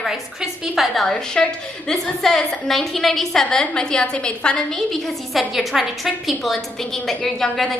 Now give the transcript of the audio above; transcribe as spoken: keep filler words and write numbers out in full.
Rice Krispie five dollar shirt. This one says nineteen ninety-seven. My fiance made fun of me because he said you're trying to trick people into thinking that you're younger than